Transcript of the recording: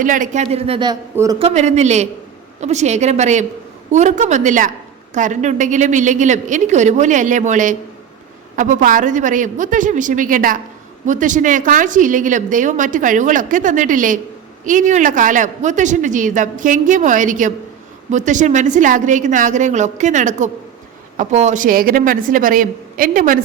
അടയ്ക്കാതിരുന്നത്? ഉറക്കം വരുന്നില്ലേ? അപ്പൊ ശേഖരൻ പറയും, ഉറക്കം വന്നില്ല, കറണ്ട് ഉണ്ടെങ്കിലും ഇല്ലെങ്കിലും എനിക്ക് ഒരുപോലെയല്ലേ മോളെ. അപ്പോൾ പാർവതി പറയും, മുത്തശ്ശൻ വിഷമിക്കണ്ട, മുത്തശ്ശനെ കാഴ്ചയില്ലെങ്കിലും ദൈവം മറ്റു കഴിവുകളൊക്കെ തന്നിട്ടില്ലേ. ഇനിയുള്ള കാലം മുത്തശ്ശന്റെ ജീവിതം ഹെങ്ക്യമായിരിക്കും. മുത്തശ്ശൻ മനസ്സിൽ ആഗ്രഹിക്കുന്ന ആഗ്രഹങ്ങളൊക്കെ നടക്കും. അപ്പോൾ ശേഖരൻ മനസ്സിൽ പറയും, എന്റെ മനസ്സിൽ